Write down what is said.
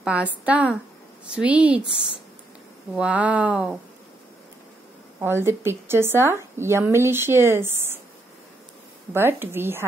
Pasta, sweets. Wow! All the pictures are yummilicious. But we